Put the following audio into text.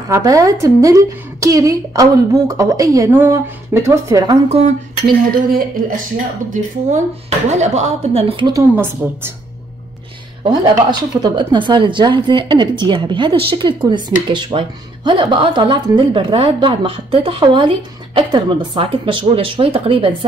مكعبات من الكيري أو البوك أو اي نوع متوفر عندكم من هدول الأشياء بتضيفون. وهلا بقى بدنا نخلطهم مزبوط. وهلا بقى شوفوا طبقتنا صارت جاهزة، أنا بدي إياها بهذا الشكل تكون سميكة شوي. وهلا بقى طلعت من البراد بعد ما حطيتها حوالي أكثر من نص ساعة، كنت مشغولة شوي تقريبا.